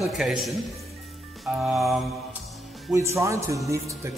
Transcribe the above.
Application, we're trying to lift the